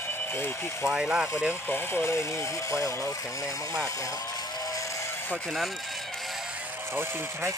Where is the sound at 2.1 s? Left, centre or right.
Left.